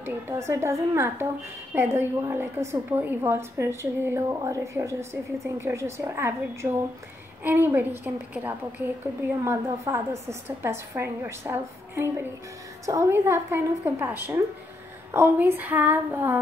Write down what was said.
Data. So it doesn't matter whether you are like a super evolved spiritual healer or if you think you're just your average Joe, anybody can pick it up, okay? It could be your mother, father, sister, best friend, yourself, anybody. So always have kind of compassion. Always have